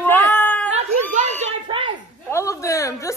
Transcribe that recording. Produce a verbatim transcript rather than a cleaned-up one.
What? Whose buttons do I press? All of them. Just.